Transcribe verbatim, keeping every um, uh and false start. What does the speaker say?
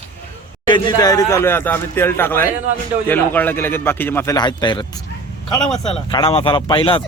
चिकनची तयारी चालू आहे आता. आम्ही तेल टाकलाय. तेल उकळलं की लगेच बाकीचे मसाले आहेत तयारच. खडा मसाला. खडा मसाला पहिलाच.